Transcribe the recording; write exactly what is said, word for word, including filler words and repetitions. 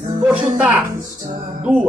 Vou chutar. Duas.